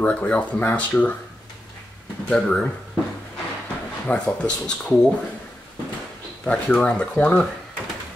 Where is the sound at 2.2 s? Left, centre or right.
Centre.